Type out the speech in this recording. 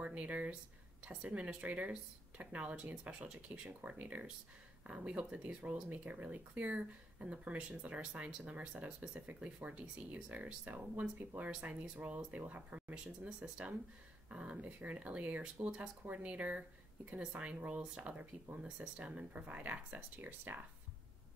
Coordinators, test administrators, technology and special education coordinators. We hope that these roles make it really clear and the permissions that are assigned to them are set up specifically for DC users. So once people are assigned these roles, they will have permissions in the system. If you're an LEA or school test coordinator, you can assign roles to other people in the system and provide access to your staff.